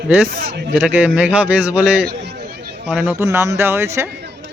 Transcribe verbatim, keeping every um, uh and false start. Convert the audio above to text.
Base, যেটাকে Megha base বলে মানে নতুন নাম দেওয়া হয়েছে।